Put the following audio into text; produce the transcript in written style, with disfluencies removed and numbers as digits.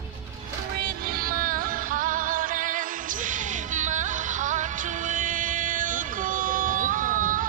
In my heart and my heart will go.